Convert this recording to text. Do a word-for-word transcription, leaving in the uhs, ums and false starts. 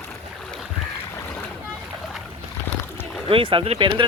ഈ സ്ഥലത്തിന്റെ പേരെന്താ?